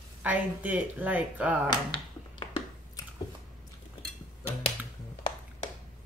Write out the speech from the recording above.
I did like.